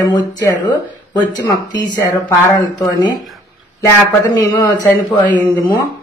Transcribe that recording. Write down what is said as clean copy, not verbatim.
వచ్చారు, వచ్చి మాకు తీశారు పారలతోని. లేకపోతే మేము చనిపోయిందిము.